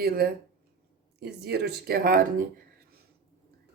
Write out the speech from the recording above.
Біле. І зірочки гарні.